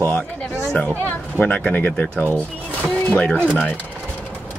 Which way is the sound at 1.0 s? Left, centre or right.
Left.